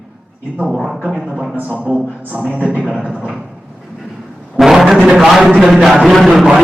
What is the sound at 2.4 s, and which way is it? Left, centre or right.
Speech, right.